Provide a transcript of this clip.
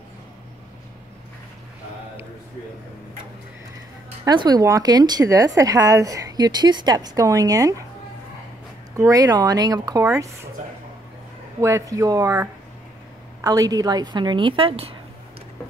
As we walk into this, it has your two steps going in. Great awning, of course, with your LED lights underneath it.